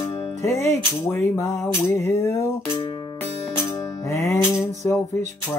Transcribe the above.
Take away my will and selfish pride.